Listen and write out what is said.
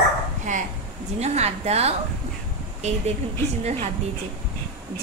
হ্যাঁ জিনু হাত দাও, এই দেখুন কি সুন্দর হাত দিয়েছে।